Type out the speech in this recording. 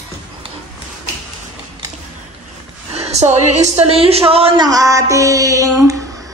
So, yung installation ng ating